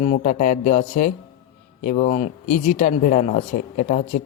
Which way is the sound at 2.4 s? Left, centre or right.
Left.